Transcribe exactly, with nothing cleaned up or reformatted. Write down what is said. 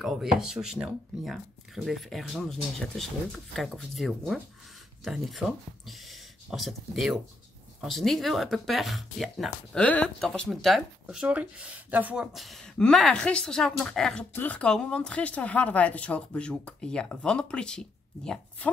Alweer zo snel. Ja, ik ga hem even ergens anders neerzetten. Is leuk. Even kijken of het wil hoor. Daar niet van. Als het wil. Als het niet wil, heb ik pech. Ja, nou, uh, dat was mijn duim. Sorry daarvoor. Maar gisteren zou ik nog ergens op terugkomen. Want gisteren hadden wij dus hoog bezoek. Ja, van de politie. Ja, van